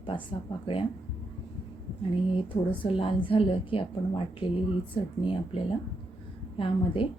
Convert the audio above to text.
5-6 पाकळ्या. आणि हे थोडंसं लाल झालं की आपण वाटलेली ही चटणी आपल्याला यामध्ये.